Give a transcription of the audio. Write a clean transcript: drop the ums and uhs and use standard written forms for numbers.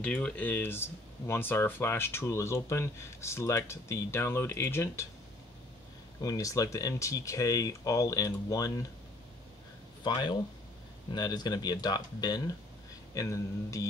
Do is, once our flash tool is open, select the download agent. When you select the MTK all-in-one file, and that is going to be a .bin, and then the